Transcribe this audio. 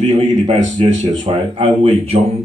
利用一个礼拜时间写出来，安慰 John。